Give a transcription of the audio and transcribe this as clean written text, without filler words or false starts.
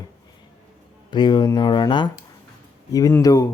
Preview ನೋಡೋಣ. ಇಂದು.